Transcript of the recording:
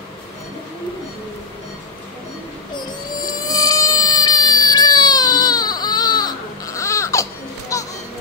(no speech)